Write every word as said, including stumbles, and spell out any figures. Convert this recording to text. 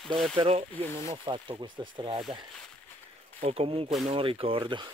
Dove però io non ho fatto questa strada, o comunque non ricordo.